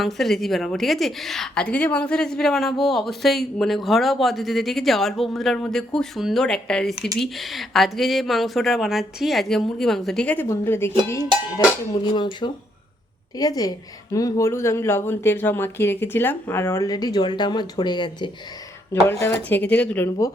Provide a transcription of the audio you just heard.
মাংসের রেসিপি বানাবো, ঠিক আছে? আজকে যে মাংসের রেসিপিটা বানাবো অবশ্যই মানে ঘরোয়া পদ্ধতিতে, ঠিক আছে? অল্প মশলার মধ্যে খুব সুন্দর একটা রেসিপি। আজকে যে মাংসটা বানাচ্ছি, আজকে মুরগি মাংস, ঠিক আছে বন্ধুরা? দেখিয়ে দিই, এটা হচ্ছে মুরগি মাংস, ঠিক আছে? নুন হলুদ আমি লবণ তেল সব মাখিয়ে রেখেছিলাম, আর অলরেডি জলটা আমার ঝরে গেছে। জলটা এবার ছেঁকে ছেঁকে তুলে নেবো।